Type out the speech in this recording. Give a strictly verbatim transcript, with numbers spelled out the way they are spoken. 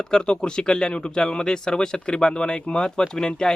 करतो कृषी कल्याण यूट्यूब चॅनलमध्ये. सर्व शेतकरी बांधवांना एक महत्त्वाची विनंती आहे.